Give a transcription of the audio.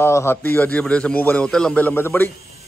हाथी अजीब से मुंह बने होते हैं, लंबे लंबे से, बड़ी।